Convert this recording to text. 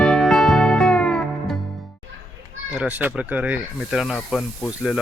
तर अशा प्रकारे मित्रांनो आपण पोचलेलो.